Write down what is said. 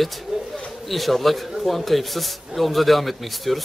İnşallah puan kayıpsız yolumuza devam etmek istiyoruz.